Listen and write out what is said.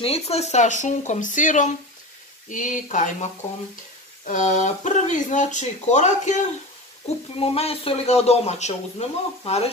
Šnicle sa šunkom, sirom i kajmakom. Prvi, znači, korak je kupimo meso ili ga domaće uzmemo.